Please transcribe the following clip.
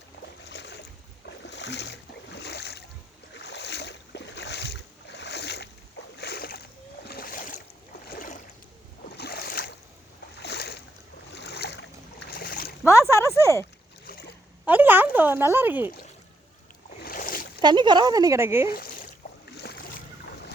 வா சரசு, அடி லாந்தோ நல்லா இருக்கு. தண்ணி குறவா தண்ணி கிடக்கு.